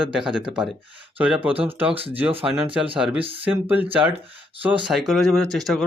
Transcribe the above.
দেখা যেতে পারে। সো এটা প্রথম stocks Jio financial service, simple chart. So psychology বোঝার চেষ্টা করো।